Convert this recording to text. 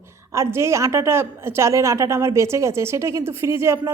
আর যেই আটাটা, চালের আটাটা আমার বেঁচে গেছে, সেটা কিন্তু ফ্রিজে আপনার।